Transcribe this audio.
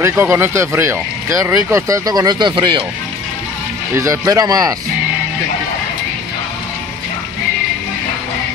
Rico con este frío. Qué rico está esto con este frío. Y se espera más.